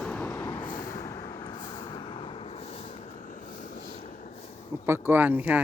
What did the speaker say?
อุปกรณ์ค่ะ